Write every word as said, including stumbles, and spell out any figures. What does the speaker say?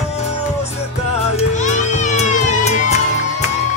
Detalles.